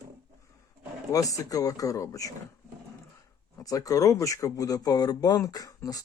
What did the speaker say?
Пластикова коробочка. А ця коробочка буде павербанк на.